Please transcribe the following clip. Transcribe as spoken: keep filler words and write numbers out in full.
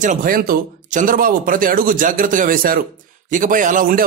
భయంతో చంద్రబాబు ప్రతి అడుగు జాగ్రత్తగా వేశారు. ఇకపై అలా ఉండే.